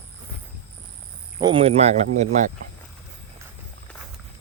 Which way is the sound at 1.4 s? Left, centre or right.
Centre.